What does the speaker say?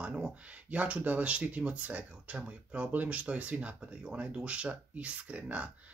Ja ću da vas štitim od svega. U čemu je problem što je svi napadaju? Ona je duša iskrena.